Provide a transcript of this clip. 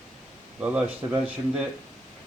Valla işte ben şimdi.